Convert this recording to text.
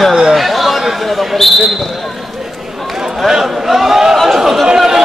Ya.